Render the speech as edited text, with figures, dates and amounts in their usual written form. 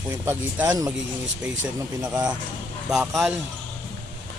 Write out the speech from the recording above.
Po yung pagitan, magiging spacer ng pinaka bakal.